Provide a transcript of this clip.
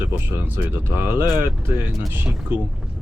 Poszedłem sobie do toalety, na siku.